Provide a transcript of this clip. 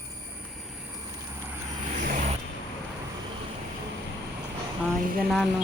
ಈಗ ನಾನು.